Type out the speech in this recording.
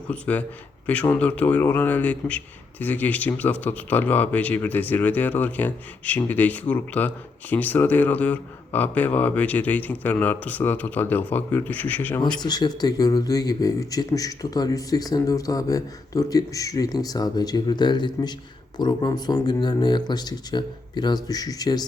9 ve 5.14 oy oran elde etmiş. Dizi geçtiğimiz hafta Total ve ABC1'de zirvede yer alırken şimdi de iki grupta ikinci sırada yer alıyor. AB ve ABC reytinglerini arttırsa da totalde ufak bir düşüş yaşamış. MasterChef'te görüldüğü gibi 3.73 Total, 3.84 AB, 4.73 reyting ise ABC1'de elde etmiş. Program son günlerine yaklaştıkça biraz düşüş içerisinde.